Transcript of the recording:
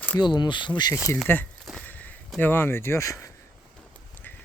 Yolumuz bu şekilde devam ediyor.